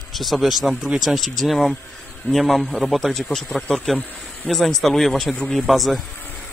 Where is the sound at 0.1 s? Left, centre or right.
Centre.